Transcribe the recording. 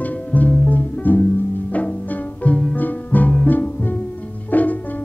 (no speech)